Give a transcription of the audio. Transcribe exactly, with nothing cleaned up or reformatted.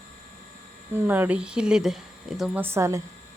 ನೋಡಿ, ಇಲ್ಲಿದೆ ಇದು ಮಸಾಲೆ.